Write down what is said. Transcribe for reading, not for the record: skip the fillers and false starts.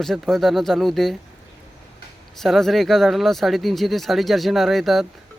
वर्षात फळधारणा चालू होते. सरासरी एका झाडाला 350 ते 450 नारळ येतात.